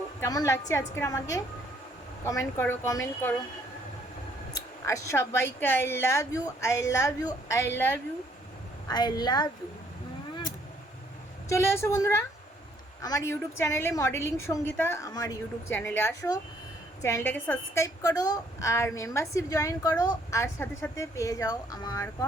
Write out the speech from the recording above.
কেমন লাগছে আজকের আমাকে কমেন্ট করো, কমেন্ট করো। আর সবাইকে I love you, I love you, I love you, I love you. চলে এসো বন্ধুরা আমার ইউটিউব চ্যানেলে, মডেলিং সঙ্গীতা, আমার ইউটিউব চ্যানেলে আসো, চ্যানেলটাকে সাবস্ক্রাইব করো আর মেম্বারশিপ জয়েন করো, আর সাথে সাথে পেয়ে যাও আমার।